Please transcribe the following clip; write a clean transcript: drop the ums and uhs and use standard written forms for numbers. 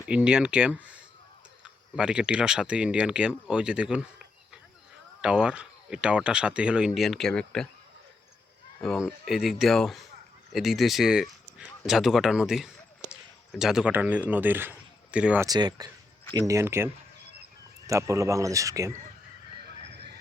Indian camp, বারিকেড tiller সাথে Indian camp. ওই যে দেখুন টাওয়ার, এই টাওয়ারটার সাথে হলো ইন্ডিয়ান ক্যাম্প একটা। এবং এদিক দিয়ে সে জাদুকাটা নদী, জাদুকাটা নদীর তীরেও আছে এক ইন্ডিয়ান ক্যাম্প, তারপর হলো বাংলাদেশের ক্যাম্প।